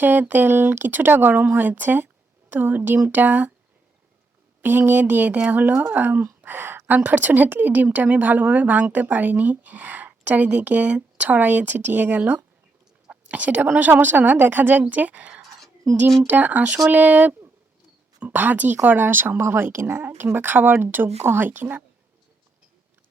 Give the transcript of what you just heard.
তেল কিছুটা গরম হয়েছে, তো ডিমটা ভেঙে দিয়ে দেওয়া হলো। আনফর্চুনেটলি ডিমটা আমি ভালোভাবে ভাঙতে পারিনি, চারিদিকে ছড়াইয়ে ছিটিয়ে গেল। সেটা কোনো সমস্যা না, দেখা যাক যে ডিমটা আসলে ভাজি করা সম্ভব হয় কিনা কিংবা খাওয়ার যোগ্য হয় কিনা।